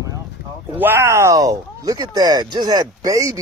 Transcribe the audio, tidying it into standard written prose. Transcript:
Wow, look at that. Just had baby.